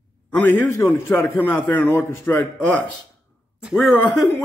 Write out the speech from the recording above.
I mean, he was going to try to come out there and orchestrate us. We were.